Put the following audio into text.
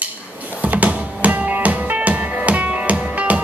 (no speech)